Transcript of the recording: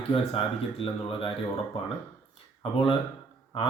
സാധിക്കത്തില്ലെന്നുള്ള കാര്യം ഉറപ്പാണ്. അപ്പോൾ ആ.